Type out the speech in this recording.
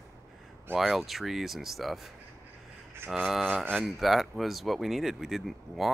Wild trees and stuff. And that was what we needed. We didn't want